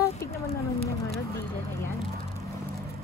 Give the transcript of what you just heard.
Tignan mo naman yung ano, dila na yan.